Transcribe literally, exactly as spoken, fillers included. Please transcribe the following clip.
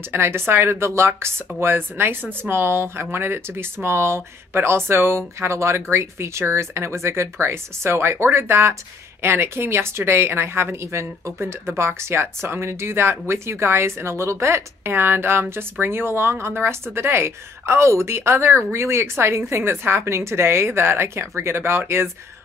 And I decided the Luxe was nice and small. I wanted it to be small, but also had a lot of great features, and it was a good price. So I ordered that, and it came yesterday, and I haven't even opened the box yet. So I'm gonna do that with you guys in a little bit and um, just bring you along on the rest of the day. Oh, the other really exciting thing that's happening today that I can't forget about is